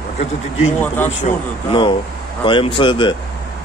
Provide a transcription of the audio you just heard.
Так это ты деньги Вот получал. отсюда, да. Ну, по МЦД.